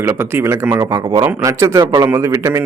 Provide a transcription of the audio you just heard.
பற்றி விளக்கமாக பார்க்க போகிறோம். நட்சத்திர பழம் வந்து விட்டமின்